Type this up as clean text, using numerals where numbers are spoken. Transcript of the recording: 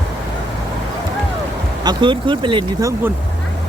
เอาคืน คืนไปเล่นอยู่เทิงพุ้น